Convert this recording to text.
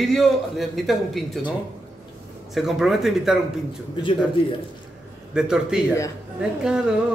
Vídeo, le invitas un pincho, ¿no? Se compromete a invitar a un pincho. Un pincho de tortilla. De tortilla. Mercado.